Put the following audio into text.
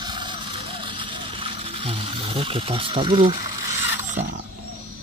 Nah, baru kita stop dulu.